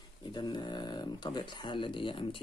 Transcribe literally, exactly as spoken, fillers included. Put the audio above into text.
إذا من طبيعة الحال لدي أمثلة.